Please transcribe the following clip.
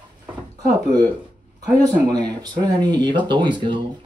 カープ、下位打線もね、それなりにいいバッター多いんですけど、